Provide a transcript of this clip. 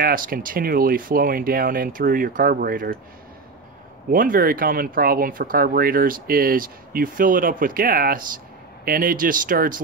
Gas continually flowing down and through your carburetor. One very common problem for carburetors is you fill it up with gas and it just starts